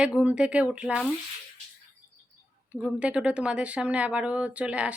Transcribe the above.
ঘুম থেকে উঠলাম, ঘুম থেকে উঠে তোমাদের সামনে আবারও চলে।